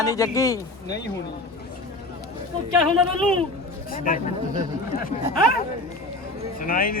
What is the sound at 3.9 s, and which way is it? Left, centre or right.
Speech, left.